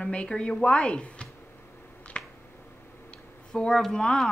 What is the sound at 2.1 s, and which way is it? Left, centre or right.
Finger snapping, left.